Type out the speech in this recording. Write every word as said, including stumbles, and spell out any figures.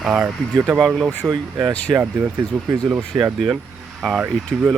আর ভিডিওটা ভালো লাগলে অবশ্যই শেয়ার দেবেন, ফেসবুক পেজ হলে অবশ্যই শেয়ার দিবেন, আর ইউটিউবে হলে।